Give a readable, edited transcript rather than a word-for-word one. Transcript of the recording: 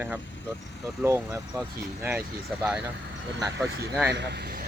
นะครับรถโล่งนะครับ ก็ขี่ง่ายขี่สบายเนาะรถหนักก็ขี่ง่ายนะครับ